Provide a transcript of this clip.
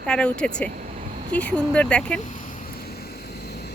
তারা উঠেছে। কি সুন্দর দেখেন।